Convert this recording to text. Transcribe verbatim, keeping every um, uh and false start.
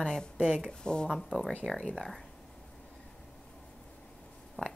A big lump over here either, like